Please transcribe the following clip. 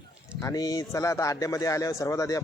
आणि चला, आता अड्ड्यामध्ये आल्यावर सर्वात आधी.